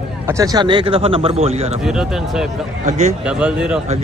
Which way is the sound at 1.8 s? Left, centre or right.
Centre.